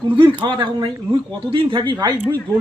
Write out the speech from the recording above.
কোনোদিন খাওয়া দেখং নাই। মুই কতদিন থাকি ভাই, মুই।